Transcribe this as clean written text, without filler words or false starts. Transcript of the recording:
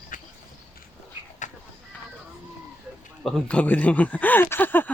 Pagod-pagod yung mga.